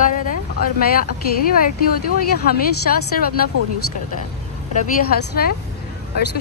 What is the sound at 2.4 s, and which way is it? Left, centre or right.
Speech, left.